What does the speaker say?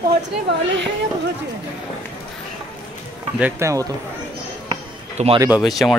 पहुंचने वाले हैं या पहुंच गए? देखते हैं, वो तो तुम्हारी भविष्यवाणी।